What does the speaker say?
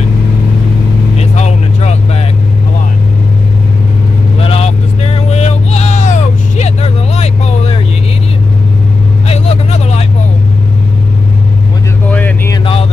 It's holding the truck back a lot. Let off the steering wheel. Whoa, shit, there's a light pole there, you idiot. Hey, look, another light pole. We'll just go ahead and end all the